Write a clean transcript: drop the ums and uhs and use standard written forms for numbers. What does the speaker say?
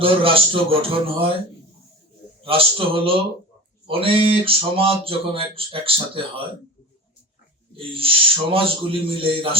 রাষ্ট্র গঠন হয়। রাষ্ট্র হলো অনেক সমাজ যখন একসাথে হয়, এই সমাজগুলি মিলে।